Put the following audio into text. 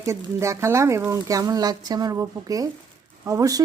দেখালাম এবং কেমন লাগছে আমার গপুকে অবশ্যই।